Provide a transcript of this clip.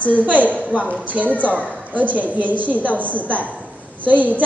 只会往前走，而且延续到世代。所以在。